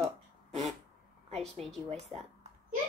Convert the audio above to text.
I just made you waste that.